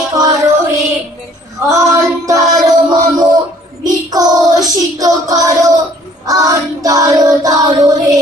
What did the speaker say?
করো হে। অন্তর মম বিকশিত করো অন্তর তর হে।